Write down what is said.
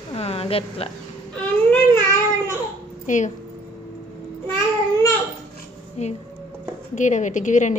గట్ల. ఇగో ఇగో గీడ పెట్టి గివి రెండు.